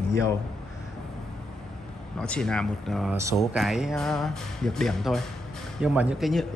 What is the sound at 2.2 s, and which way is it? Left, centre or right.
Speech, centre.